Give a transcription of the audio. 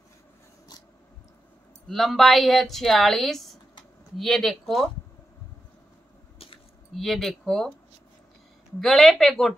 लंबाई है 46। ये देखो, ये देखो, गले पे गोटे।